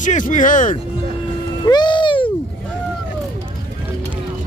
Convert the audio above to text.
Shits we heard. Woo!